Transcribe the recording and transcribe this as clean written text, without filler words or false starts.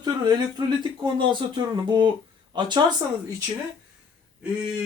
Elektrolitik kondansatörünü bu açarsanız içini.